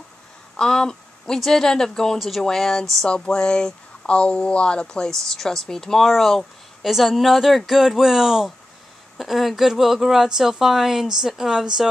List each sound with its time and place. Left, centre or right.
0.6 s speech: centre
6.0 s a woman's voice: centre